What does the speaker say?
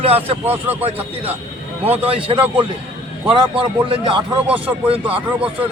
আসছে পড়াশোনা করে ছাত্রীরা, মমতা ব্যানার্জি সেটাও করলেন। করার পর বললেন যে 18 বছর পর্যন্ত, 18 বছরের।